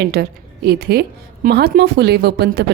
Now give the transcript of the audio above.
Centre येथे महात्मा फुले व पंतप्रधान.